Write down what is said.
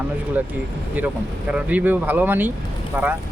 মানুষগুলো কীরকম, কারণ রিভিউ ভালো মানেই তারা।